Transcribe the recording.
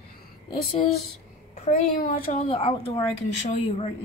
This is pretty much all the outdoor I can show you right now.